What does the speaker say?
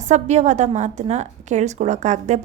ಅಸಭ್ಯವಾದ ಮಾತನ್ನ ಕೇಳಿಸ್ಕೊಳ್ಳೋಕ್ಕಾಗದೆ.